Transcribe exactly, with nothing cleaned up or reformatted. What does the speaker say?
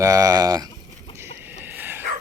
Ah,